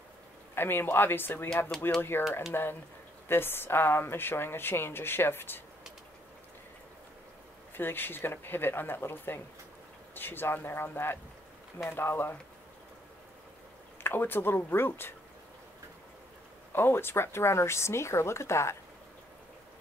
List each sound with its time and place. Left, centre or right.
0.6 s speech: left
7.7 s speech: left
14.0 s speech: left
16.7 s speech: left